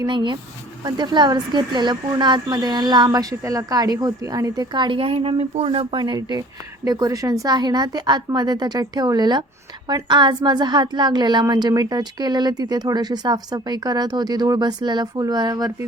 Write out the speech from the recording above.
नाही आहे, पण ते फ्लावर्स घेतलेलं पूर्ण आतमध्ये लांब अशी त्याला काडी होती आणि ते काडी आहे ना, मी पूर्णपणे ते डेकोरेशनचं आहे ना, ते आतमध्ये त्याच्यात ठेवलेलं. पण आज माझा हात लागलेला, म्हणजे मी टच केलेलं तिथे, थोडीशी साफसफाई करत होती, धूळ बसलेला फुलवरती.